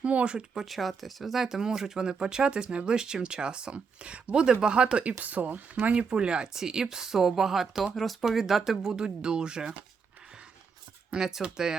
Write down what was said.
Можуть початись. Ви знаєте, можуть вони початись найближчим часом. Буде багато ІПСО, маніпуляцій, ІПСО багато розповідати будуть дуже на цю тему.